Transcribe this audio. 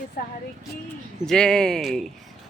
सहारे की जय.